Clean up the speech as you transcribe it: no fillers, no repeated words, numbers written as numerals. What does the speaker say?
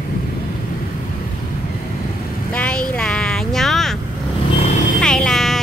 Đây là nho. Cái này là.